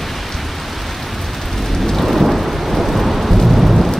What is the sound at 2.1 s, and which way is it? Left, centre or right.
Thunder, centre.